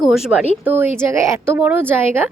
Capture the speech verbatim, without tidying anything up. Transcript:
ঘোষবাড়ি। তো এই জায়গায় এত বড় জায়গা।